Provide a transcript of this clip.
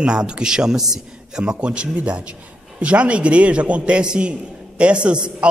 Que chama-se, é uma continuidade. Já na igreja acontece essas.